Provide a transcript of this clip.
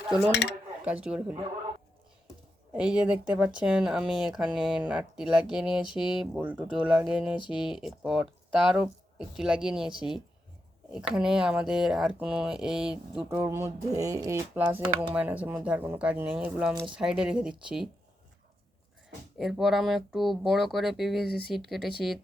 চলুন কাজটি করে ফেলি। এই যে দেখতে পাচ্ছেন, আমি এখানে নাটটি লাগিয়ে নিয়েছি, বল্টুটিও লাগিয়ে নিয়েছি, এরপর তারও একটি লাগিয়ে নিয়েছি। এখানে আমাদের আর কোনো এই দুটোর মধ্যে, এই প্লাসে এবং মাইনাসের মধ্যে আর কোনো কাজ নেই, এগুলো আমি সাইডে রেখে দিচ্ছি। এরপর আমি একটু বড় করে পিভিসি সিট কেটেছি।